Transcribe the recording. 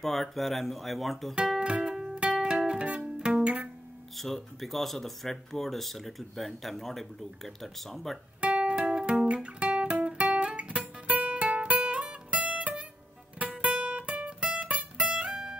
Part where I want to, so because of the fretboard is a little bent, I'm not able to get that sound, but.